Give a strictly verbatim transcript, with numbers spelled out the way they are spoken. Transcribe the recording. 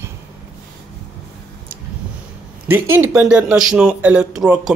The Independent National Electoral